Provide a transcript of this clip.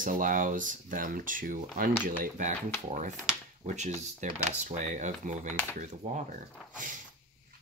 Allows them to undulate back and forth, which is their best way of moving through the water.